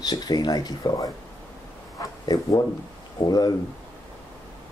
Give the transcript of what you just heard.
1685. It wasn't, although.